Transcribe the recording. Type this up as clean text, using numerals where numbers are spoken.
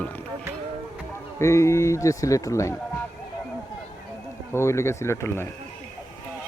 এই যে সিলেটের লাইন, ওই লিগে সিলেটের লাইন।